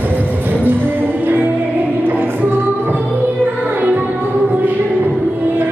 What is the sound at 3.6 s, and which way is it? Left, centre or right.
Music, right.